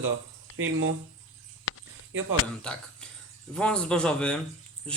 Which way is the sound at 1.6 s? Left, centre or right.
Left.